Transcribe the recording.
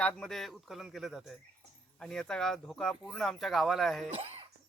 आतमध्ये उत्खनन केलं जात आहे आणि याचा धोका पूर्ण आमच्या गावाला आहे.